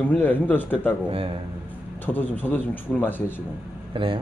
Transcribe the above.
흘려요. 힘들어 죽겠다고. 네. 저도 좀 죽을 맛이에요 지금. 그래요?